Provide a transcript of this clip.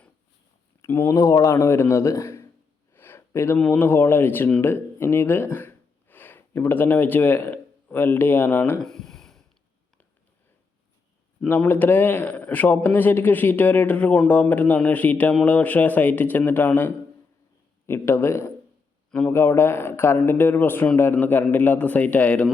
3 ഹോളാണ് വരുന്നത്. അപ്പോൾ ഇത് 3 ഹോൾ അഴിച്ചിട്ടുണ്ട്. ഇനി ഇത് ഇവിടെ തന്നെ വെച്ച് വെൽഡ് ചെയ്യാനാണ്. നമ്മളിത്രേ ഷോപ്പിൽ നിന്ന് ശരിക്കും ഷീറ്റ് വരെ ഇട്ടിട്ട് കൊണ്ടുപോകാൻ പറ്റുന്നതാണ്. ഷീറ്റ് നമ്മൾ പക്ഷേ സൈറ്റിൽ ചെന്നിട്ടാണ് ഇട്ടത്. നമുക്കവിടെ കറണ്ടിന്റെ ഒരു പ്രശ്നം ഉണ്ടായിരുന്നു, കറണ്ടില്ലാത്ത സൈറ്റായിരുന്നു.